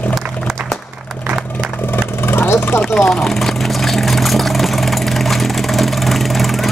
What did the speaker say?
A odstartováno.